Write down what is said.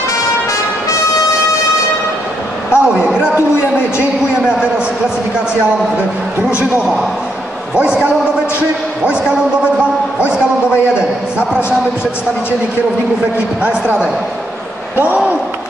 Panowie, gratulujemy, dziękujemy, a teraz klasyfikacja drużynowa. Wojska Lądowe 3, Wojska Lądowe 2, Wojska Lądowe 1. Zapraszamy przedstawicieli kierowników ekip na estradę. No.